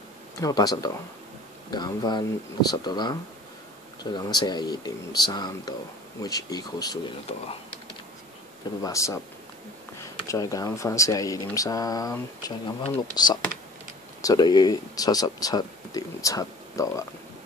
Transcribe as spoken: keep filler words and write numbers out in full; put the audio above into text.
一百八十度減翻六十度啦，再減翻四十二點三度，which equals to 幾多度啊？一百八十，再減翻四十二點三，再減翻六十，就等於七十七點七度啦。